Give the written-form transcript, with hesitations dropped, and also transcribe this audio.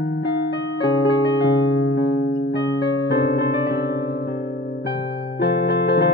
(no speech)